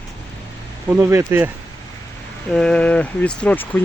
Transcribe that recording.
Поновити відстрочку.